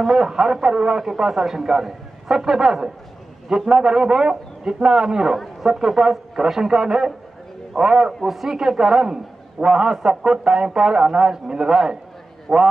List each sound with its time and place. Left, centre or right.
0.0 s a man's voice: centre
0.3 s a man's voice: centre
8.1 s a man's voice: centre
12.5 s a man's voice: centre